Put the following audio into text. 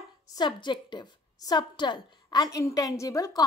subjective, subtle and intangible.